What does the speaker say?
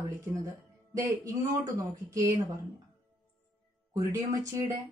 വിളിക്കുന്നത്, ദേ ഇങ്ങോട്ട് നോക്കിക്കേന്ന് പറഞ്ഞു. കുരുടിയമ്മച്ചിയുടെ